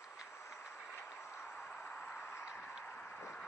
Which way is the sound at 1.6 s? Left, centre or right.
Centre.